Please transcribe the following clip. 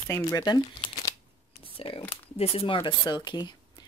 Same ribbon. So this is more of a silky.